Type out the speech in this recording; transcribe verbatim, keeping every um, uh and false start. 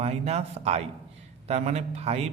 Minus I, তার মানে five.